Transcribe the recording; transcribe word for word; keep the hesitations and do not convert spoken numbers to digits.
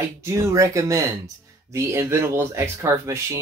I do recommend the Inventables X-Carve machine.